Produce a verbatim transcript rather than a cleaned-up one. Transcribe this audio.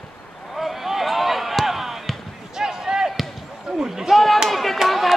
Co robicie tam?